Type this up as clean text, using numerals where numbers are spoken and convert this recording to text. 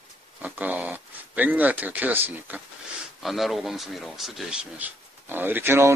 아까 백라이트가 켜졌으니까 아날로그 방송이라고 써져 있으면서 이렇게 나오는.